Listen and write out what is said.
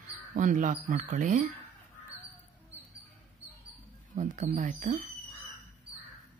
ಒಂದು ಲಾಕ್ ಮಾಡ್ಕೊಳ್ಳಿ, ಒಂದು ಕಂಬ ಆಯಿತು.